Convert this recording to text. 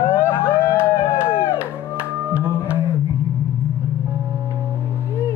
我爱你。